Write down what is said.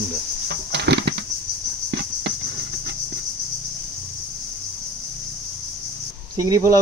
চিংড়ি পোলাও।